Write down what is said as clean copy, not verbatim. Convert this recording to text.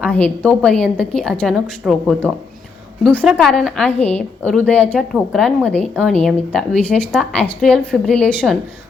आहेत तोपर्यंत की अचानक स्ट्रोक होतो. दुसरं कारण आहे हृदयाच्या ठोकरांमध्ये अनियमितता, विशेषतः ॲट्रियल फिब्रिलेशन.